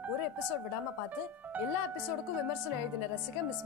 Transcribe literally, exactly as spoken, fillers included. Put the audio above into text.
ஒரு எபிசோட் விடாம பார்த்து எல்லா எபிசோடுக்கும் விமர்சனம் எழுதின ரசிகை மிஸ்.